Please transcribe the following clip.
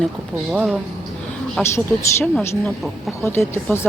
Не купувала. А що тут ще можна походити поза?